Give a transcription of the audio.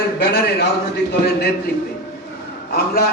ব্যানারে, রাজনৈতিক দলের নেতৃত্বে আমরা।